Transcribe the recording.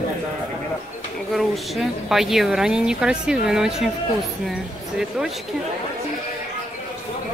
Груши по евро. Они некрасивые, но очень вкусные. Цветочки.